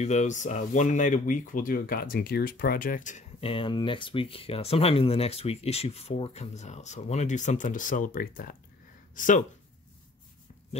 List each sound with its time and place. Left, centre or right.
0.0 s speech: left